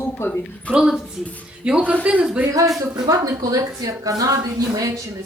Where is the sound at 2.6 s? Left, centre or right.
Right.